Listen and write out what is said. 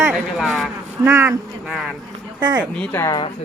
ใช้เวลา นาน นาน ใช่ แบบนี้จะ